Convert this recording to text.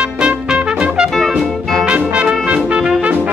(no speech)